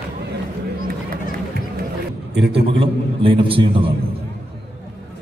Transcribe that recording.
ഇരു ടീമുകളും ലൈനപ്പ് ചെയ്യേണ്ടതാണ്.